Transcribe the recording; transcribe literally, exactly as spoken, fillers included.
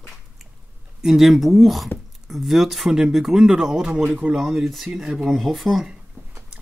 In dem Buch wird von dem Begründer der Orthomolekularen Medizin, Abraham Hoffer,